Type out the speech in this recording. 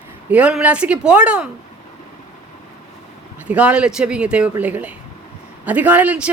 ஏவல் நசுக்கி போடும். அதிகாலையில் செபிங்க தேவ பிள்ளைகளே, அதிகாலையில்.